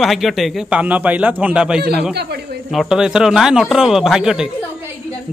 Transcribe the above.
ଭାଗ୍ୟ ଟେକ, ପାନ ପାଇଲା, ଥଣ୍ଡା ପାଇଛି ନା କଣ? ନଟର ଏଥର ନା, ନଟର ଭାଗ୍ୟ ଟେକ।